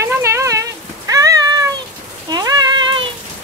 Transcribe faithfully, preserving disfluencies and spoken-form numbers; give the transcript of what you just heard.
Nó nè. Hi. Hi.